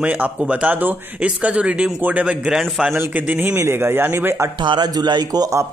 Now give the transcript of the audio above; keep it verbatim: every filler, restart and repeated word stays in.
मैं आपको बता दूं इसका जो रिडीम कोड है भाई ग्रैंड फाइनल के दिन ही मिलेगा, यानी भाई अट्ठारह जुलाई को आप।